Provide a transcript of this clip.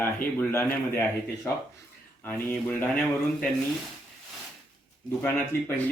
आहे, बुलढाण्यामध्ये आहे ते शॉप आणि बुलढाण्यावरून त्यांनी दुकानातली पहिली.